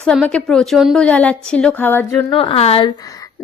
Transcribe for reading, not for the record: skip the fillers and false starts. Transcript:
আমাকে প্রচণ্ড জ্বালাচ্ছিল খাওয়ার জন্য। আর